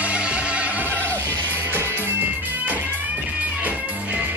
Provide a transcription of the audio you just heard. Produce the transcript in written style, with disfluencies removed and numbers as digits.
(no speech)